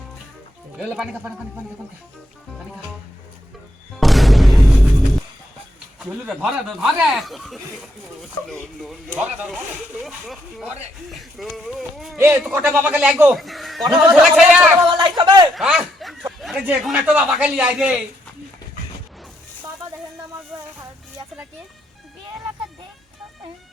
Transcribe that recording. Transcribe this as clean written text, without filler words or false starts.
এলে পানি খা, পানি পানি পানি খা, পানি খা, পানি খা। কি হলো রে? ধরে ধরে ধরে ধরে ধরে। এ তো কটা বাবাকে লাগো, কটা বলেছে? বাবা লাইট হবে। হ্যাঁ, আরে যে কোনো একটা বাবাকে লিয়ে আয় রে। বাবা দেখেন তো আমার বিয়ে আছে নাকি? বিয়ে এলাকা দেখতে হবে।